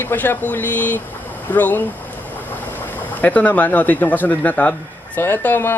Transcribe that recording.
Hindi pa siya fully grown. Ito naman, Otit, yung kasunod na tab. So ito mga